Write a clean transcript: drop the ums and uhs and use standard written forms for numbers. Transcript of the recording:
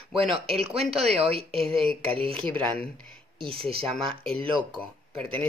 Bueno, el cuento de hoy es de Khalil Gibran y se llama El Loco. Pertenece